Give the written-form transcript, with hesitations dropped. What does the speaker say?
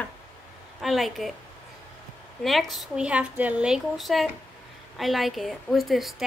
I like it. Next, we have the Lego set. I like it with the